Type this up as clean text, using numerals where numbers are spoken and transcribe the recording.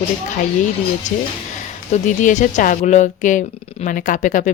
করে খাইয়েই দিয়েছে। তো দিদি এসে চাগুলোকে মানে কাপে কাপে।